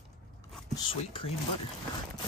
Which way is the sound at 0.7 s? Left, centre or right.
Centre.